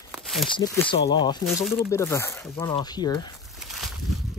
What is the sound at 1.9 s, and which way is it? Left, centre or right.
Speech, centre.